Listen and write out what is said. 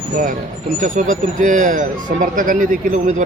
बरं, तुमच्यासोबत तुमचे समर्थकांनी देखील उमेदवारी.